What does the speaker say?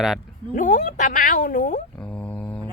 รัด หนูตะเมาหนู อ๋อ